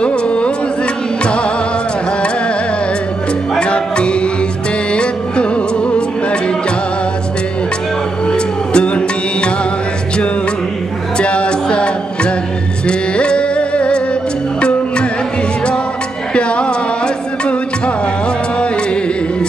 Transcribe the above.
जिंदा है, न पीते तो मर जाते। दुनिया जो प्यासा रखे तो मदिरा प्यास बुझाए।